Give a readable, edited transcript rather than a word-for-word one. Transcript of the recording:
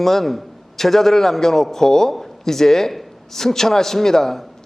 제자들을 남겨놓고 이제 승천하십니다.